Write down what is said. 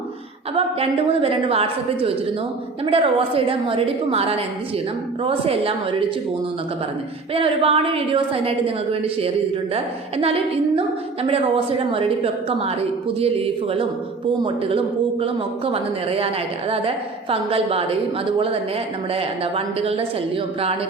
അപ്പം 2-3 പേരുണ്ട് വാട്സപ്പിൽ ചോദിച്ചിരുന്നു, നമ്മുടെ റോസയുടെ മുരടിപ്പ് മാറാൻ എന്ത് ചെയ്യണം, റോസയെല്ലാം മുരടിച്ച് പോകുന്നു എന്നൊക്കെ പറഞ്ഞ്. അപ്പോൾ ഞാൻ ഒരുപാട് വീഡിയോസ് അതിനായിട്ട് നിങ്ങൾക്ക് വേണ്ടി ഷെയർ ചെയ്തിട്ടുണ്ട്. എന്നാലും ഇന്നും നമ്മുടെ റോസയുടെ മുരടിപ്പൊക്കെ മാറി പുതിയ ലീഫുകളും പൂമൊട്ടുകളും പൂക്കളും ഒക്കെ വന്ന് നിറയാനായിട്ട്, അതായത് ഫംഗൽ ബാധയും അതുപോലെ തന്നെ നമ്മുടെ വണ്ടുകളുടെ ശല്യവും പ്രാണികളുടെ